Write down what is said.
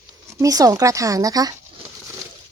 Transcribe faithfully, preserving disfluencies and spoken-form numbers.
มีสองกระถางนะคะ